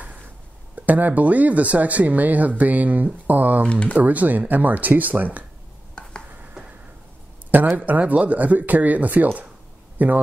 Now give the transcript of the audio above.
And I believe this actually may have been originally an MRT sling. And I've loved it. I carry it in the field. You know,